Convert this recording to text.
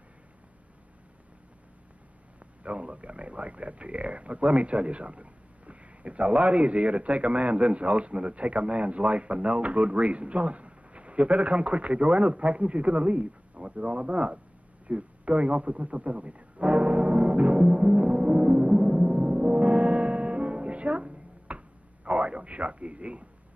Don't look at me like that, Pierre. Look, let me tell you something. It's a lot easier to take a man's insults than to take a man's life for no good reason. Jonathan, you better come quickly. Joanna's packing. She's going to leave. What's it all about? She's going off with Mr. Velvet. You shocked? Oh, I don't shock easy.